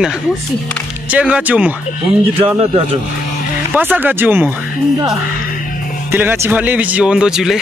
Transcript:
ན། ཅེ་ག་ཅི་སྨོ། བུམ་གྱི་བྲག་ནང་ད་འགྱོ། པ་ས་ག་ཅི་སྨོ། དེ་ལས་ང་བཅས་ཕར་ལས་སྦེ་ཅིག་འོང་དོ་ཇུ་ལེ།